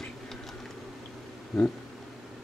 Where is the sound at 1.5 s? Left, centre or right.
Centre.